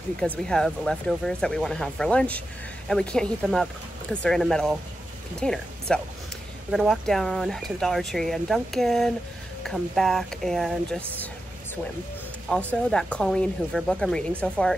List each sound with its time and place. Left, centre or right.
0.2 s speech: centre
12.4 s speech: centre